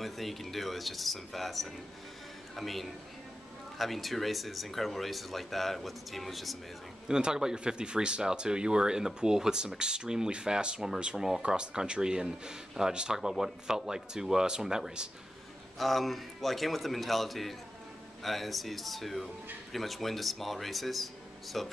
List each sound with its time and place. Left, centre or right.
0.0 s speech: centre
7.1 s speech: centre
11.1 s speech: centre
11.4 s speech: right
15.8 s speech: centre